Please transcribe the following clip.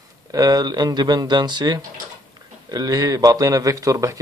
ال independency اللي هي بعطينا vector بحكي.